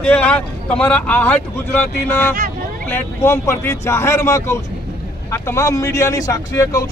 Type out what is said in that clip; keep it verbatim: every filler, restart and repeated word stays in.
આ તમારા આહટ ગુજરાતીના પ્લેટફોર્મ પરથી જાહેરમાં કહું છું, આ તમામ મીડિયાની સાક્ષીએ કહું છું.